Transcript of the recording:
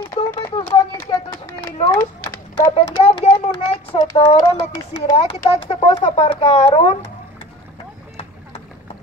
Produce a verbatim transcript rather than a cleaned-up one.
Ευχαριστούμε τους γονείς και τους φίλους. Τα παιδιά βγαίνουν έξω τώρα με τη σειρά. Κοιτάξτε πώς θα παρκάρουν.